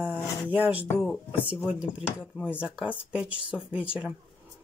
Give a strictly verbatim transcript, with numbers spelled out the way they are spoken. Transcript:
Я жду, сегодня придет мой заказ в пять часов вечера.